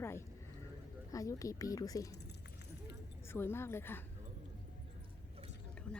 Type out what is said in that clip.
ไหร่ อายุกี่ปีดูสิ สวยมากเลยค่ะ ดูนะ